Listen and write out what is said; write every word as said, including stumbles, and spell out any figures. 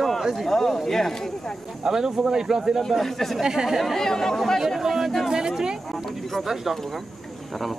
Vas-y. Oh, yeah. Ah bah nous, faut qu'on aille planter là-bas. Du plantage d'arbres, hein.